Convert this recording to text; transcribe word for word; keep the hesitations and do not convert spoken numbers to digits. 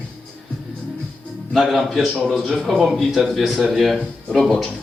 Nagram pierwszą rozgrzewkową i te dwie serie robocze.